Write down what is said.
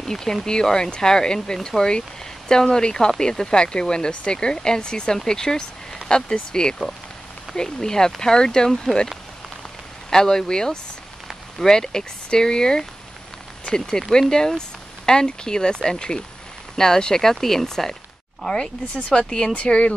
You can view our entire inventory, download a copy of the factory window sticker, and see some pictures of this vehicle. Great, we have Powerdome hood, alloy wheels, red exterior, tinted windows, and keyless entry. Now let's check out the inside. Alright, this is what the interior